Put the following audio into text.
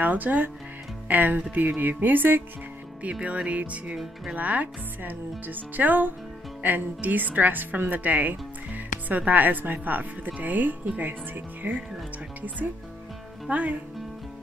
Nostalgia and the beauty of music, the ability to relax and just chill and de-stress from the day. So that is my thought for the day. You guys take care, and I'll talk to you soon. Bye.